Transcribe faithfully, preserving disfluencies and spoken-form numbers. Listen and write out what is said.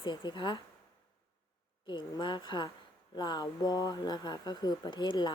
เสียงสิคะ เก่งมากค่ะ ลาวบอนะคะ ก็คือประเทศลาว